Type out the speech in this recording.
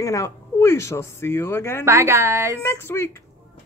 Out. We shall see you again. Bye, guys. Next week.